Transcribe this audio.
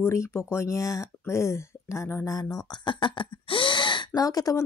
Gurih pokoknya, nano-nano. Nah oke teman.